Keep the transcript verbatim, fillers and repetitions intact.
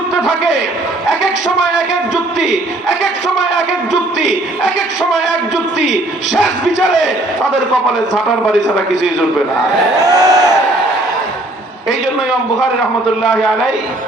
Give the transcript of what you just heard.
থাকে, এক এক সময় এক এক যুক্তি, এক এক সময় এক এক যুক্তি, এক এক সময় এক যুক্তি, শেষ বিচারে তাদের কপালে ঝাঁটার বাড়ি ছাড়া কিছুই জুটবে না। এই জন্য ইমাম বুখারী রহমতুল্লাহ আলাইহি।